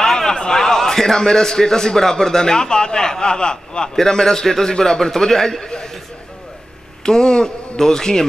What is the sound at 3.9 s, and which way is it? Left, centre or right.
A man's voice, centre.